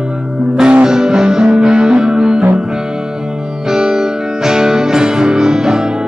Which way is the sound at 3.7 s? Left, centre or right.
Centre.